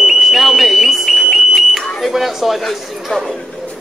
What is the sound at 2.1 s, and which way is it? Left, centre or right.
Dishes, centre.